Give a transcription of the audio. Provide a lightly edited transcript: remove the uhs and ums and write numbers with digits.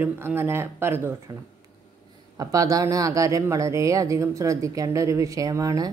അങ്ങനെ പരദൂഷണം. അപ്പം അതാണ് ആ കാര്യം വളരെയധികം ശ്രദ്ധിക്കേണ്ട ഒരു വിഷയമാണ്.